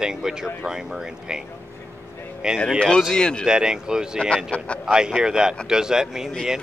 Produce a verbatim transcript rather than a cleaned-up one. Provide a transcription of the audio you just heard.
But your primer and paint. And That includes the engine. That includes the engine. I hear that. Does that mean the engine?